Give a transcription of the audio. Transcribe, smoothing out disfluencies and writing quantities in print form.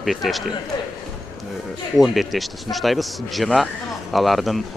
Беттешти, 10 беттешти сунуштайбыз жана алардын.